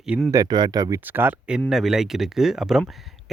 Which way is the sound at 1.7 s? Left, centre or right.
Centre.